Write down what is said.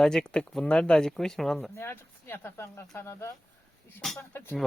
Acıktık. Bunlar da acıkmış mı valla? Ne acıksın yataktan kalkan adam? İş yapan.